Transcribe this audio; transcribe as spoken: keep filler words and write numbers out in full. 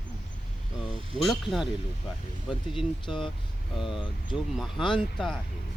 अ, ओळखणारे लोक आहे. भंतेजींचं अ, जो महानता आहे.